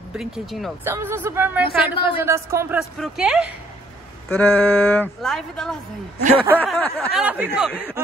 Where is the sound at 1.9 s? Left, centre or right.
Centre.